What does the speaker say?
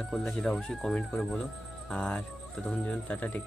করলে সেটা অবশ্যই কমেন্ট করে বলো। আর ততক্ষণ জন্য টাটা, টেক।